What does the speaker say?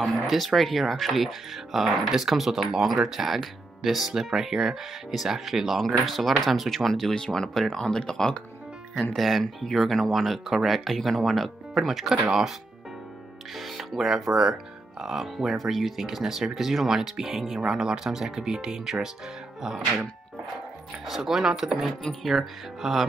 This right here actually, this comes with a longer tag. This slip right here is actually longer. So a lot of times what you want to do is you want to put it on the dog, and then you're going to want to pretty much cut it off wherever you think is necessary, because you don't want it to be hanging around. A lot of times that could be a dangerous item. So going on to the main thing here,